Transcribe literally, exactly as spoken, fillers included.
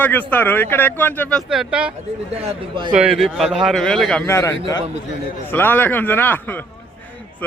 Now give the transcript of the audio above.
ఇస్తారు, ఇక్కడ ఎక్కువ అని చెప్పేస్తే ఎట్టా? సో ఇది పదహారు వేలకు అమ్మారంట. సలాం జనా. సో.